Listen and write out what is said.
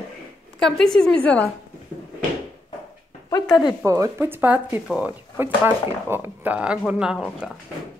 Kam ty jsi zmizela? Pojď tady, pojď, pojď zpátky, pojď. Pojď zpátky, pojď. Tak, hodná holka.